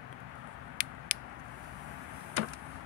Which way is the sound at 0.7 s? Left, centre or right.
Centre.